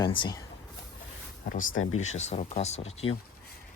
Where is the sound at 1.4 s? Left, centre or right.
Left.